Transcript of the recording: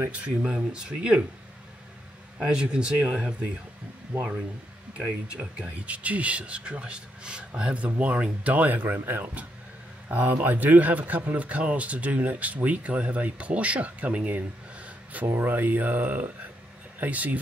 Next few moments for you. As you can see, I have the wiring gauge, Jesus Christ. I have the wiring diagram out. I do have a couple of cars to do next week. I have a Porsche coming in for a AC.